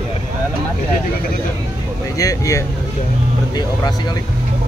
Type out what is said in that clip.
Dalam aja. TJ iya berhenti operasi kali.